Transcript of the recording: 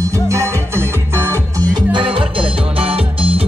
Y la gente le grita, no es mejor que la chola.